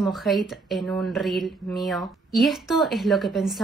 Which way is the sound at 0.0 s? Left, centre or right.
Centre.